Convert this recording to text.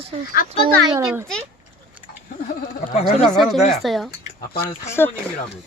아빠도 알겠지? 아빠 회사 안 재밌어요, 가도 돼. 재밌어요. 아빠는 상무님이라고.